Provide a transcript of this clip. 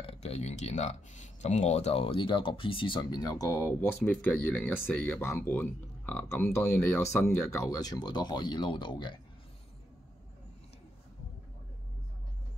嘅軟件啦。咁我就依家個 PC 上邊有個 Wordsmith 嘅2014嘅版本嚇，咁當然你有新嘅舊嘅，全部都可以 load 到嘅。